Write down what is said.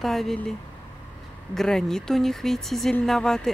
Ставили. Гранит у них, видите, зеленоватый.